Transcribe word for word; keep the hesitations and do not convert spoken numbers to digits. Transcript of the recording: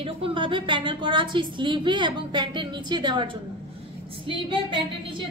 এরকম ভাবে প্যানেল করা আছে স্লিভে এবং প্যান্টের নিচে দেওয়ার জন্য, স্লিভে প্যান্টের নিচে।